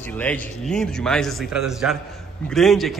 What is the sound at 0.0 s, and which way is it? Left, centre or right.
A man's voice, centre.